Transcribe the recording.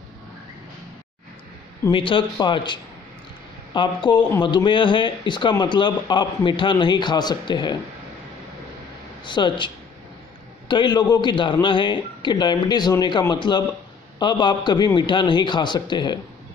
मिथक 5, आपको मधुमेह है इसका मतलब आप मीठा नहीं खा सकते हैं। सच, कई लोगों की धारणा है कि डायबिटीज़ होने का मतलब अब आप कभी मीठा नहीं खा सकते हैं।